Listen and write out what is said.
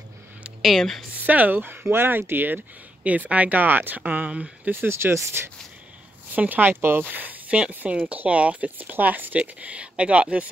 And so what I did is I got, this is just some type of fencing cloth. It's plastic. I got this.